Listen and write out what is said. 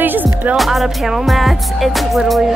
We just built out of panel mats. It's literally